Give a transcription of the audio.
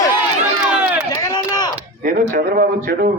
నేను చంద్రబాబు చెడు.